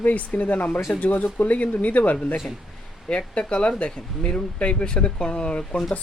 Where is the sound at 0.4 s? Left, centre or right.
Left.